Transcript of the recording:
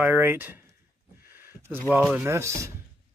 Pyrite as well in this.